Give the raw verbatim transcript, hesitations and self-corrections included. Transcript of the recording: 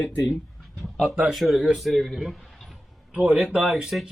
Tuvaletteyim. Hatta şöyle gösterebilirim. Tuvalet daha yüksek.